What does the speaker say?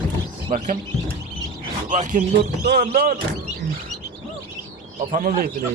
Bakın. Bakın, dur dur dur. Kafanı değdireyim.